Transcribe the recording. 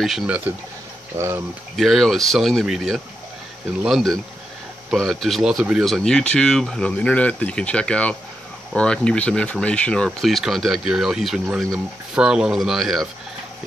Method. Dario is selling the media in London, but there's lots of videos on YouTube and on the internet that you can check out, or I can give you some information, or please contact Dario. He's been running them far longer than I have.